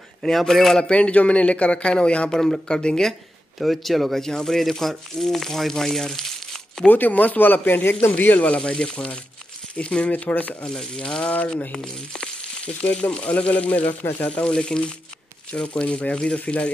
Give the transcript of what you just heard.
And यहाँ पर ये वाला पेंट जो मैंने लेकर रखा है ना वो यहाँ पर हम कर देंगे। तो चलो गाइस यहाँ पर ये देखो यार, ओ भाई भाई यार बहुत ही मस्त वाला पेंट है, एकदम रियल वाला भाई। देखो यार इसमें मैं थोड़ा सा अलग यार, नहीं नहीं इसको एकदम अलग अलग मैं रखना चाहता हूँ, लेकिन चलो कोई नहीं भाई, अभी तो फिलहाल।